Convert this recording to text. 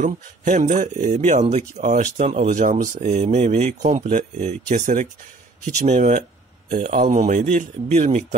Hem de bir anda ağaçtan alacağımız meyveyi komple keserek hiç meyve almamayı değil, bir miktar.